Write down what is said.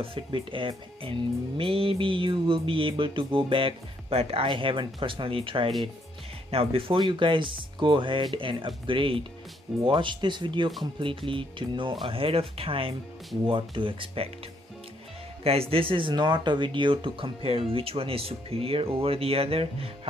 Fitbit app, and maybe you will be able to go back, but I haven't personally tried it. Now, before you guys go ahead and upgrade, watch this video completely to know ahead of time what to expect. Guys, this is not a video to compare which one is superior over the other.